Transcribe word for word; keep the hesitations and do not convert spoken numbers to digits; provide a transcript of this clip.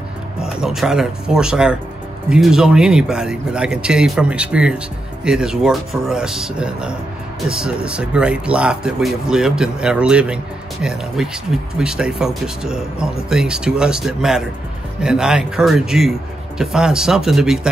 Uh, don't try to force our views on anybody, but I can tell you from experience, it has worked for us, and uh, it's a, it's a great life that we have lived and are living, and uh, we, we, we stay focused uh, on the things to us that matter. And I encourage you to find something to be thankful.